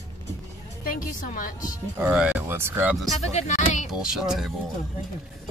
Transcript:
Thank you so much. All right, let's grab this Have a good night. Bullshit table.